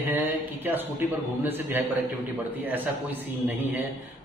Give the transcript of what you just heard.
हैं कि क्या स्कूटी पर घूमने से भी हाइपर एक्टिविटी बढ़ती है? ऐसा कोई सीन नहीं है।